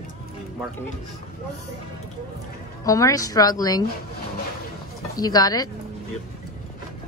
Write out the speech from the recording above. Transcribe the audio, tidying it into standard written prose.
Marquise. Omar is struggling. You got it? Yep.